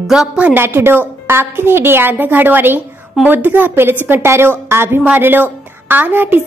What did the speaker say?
గొప్ప నటుడు అక్కినేని అందగాడు అని ముద్దుగా పిలుచుకుంటారు అభిమానులు. ఆనాటి